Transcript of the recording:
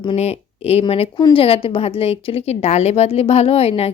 মানে এই মানে কোন জায়গাতে বাঁধলে অ্যাকচুয়ালি কি ডালে বাঁধলে ভালো হয় না।